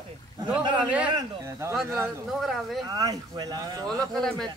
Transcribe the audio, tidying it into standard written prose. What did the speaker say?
No grabé. No grabé. Ay, juela. Solo que le metí.